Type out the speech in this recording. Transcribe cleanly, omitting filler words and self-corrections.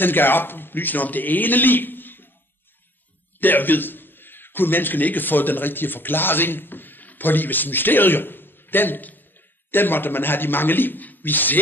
Den gav oplysning om det ene liv. Derved kunne menneskene ikke få den rigtige forklaring på livets mysterium. Den måtte man have de mange liv. Vi ser.